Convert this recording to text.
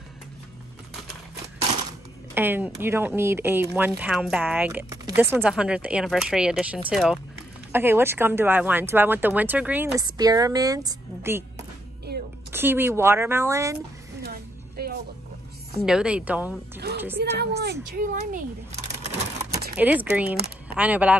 And you don't need a 1 pound bag. This one's 100th anniversary edition too. Okay, which gum do I want? Do I want the wintergreen, the spearmint, the Ew. Kiwi watermelon? None. They all look gross. No, they don't. They're just Look at that one. Cherry limeade. It is green. I know, but I